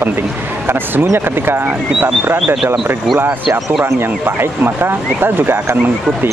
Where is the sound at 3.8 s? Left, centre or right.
Right.